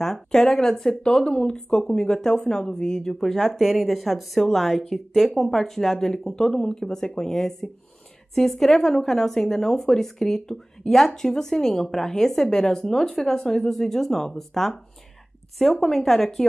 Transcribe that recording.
tá? Quero agradecer todo mundo que ficou comigo até o final do vídeo, por já terem deixado seu like, ter compartilhado ele com todo mundo que você conhece. Se inscreva no canal se ainda não for inscrito e ative o sininho para receber as notificações dos vídeos novos, tá? Seu comentário aqui